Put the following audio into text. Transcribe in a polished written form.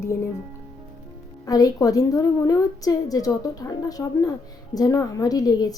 দিয়ে নেব। আর এই কদিন ধরে মনে হচ্ছে যে যত ঠান্ডা সব না যেন আমারই লেগেছে।